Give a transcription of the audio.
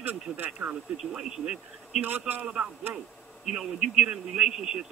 To that kind of situation. And, you know, it's all about growth. You know, when you get in relationships,